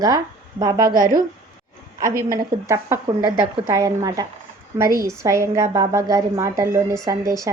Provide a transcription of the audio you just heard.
బాబాగారు అవి మనకు తప్పకుండా దక్కుతాయన్నమాట. మరి స్వయంగా బాబాగారి మాటల్లోని సందేశాన్ని.